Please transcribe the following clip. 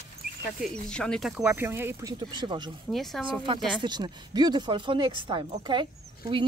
Takie, i widzisz, one tak łapią, nie? I później tu przywożą. Są Niesamowite. Fantastyczne. Beautiful for next time, okay? We